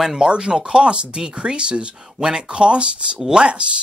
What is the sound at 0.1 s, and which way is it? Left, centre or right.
Speech, right.